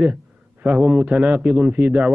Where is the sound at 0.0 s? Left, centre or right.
Centre.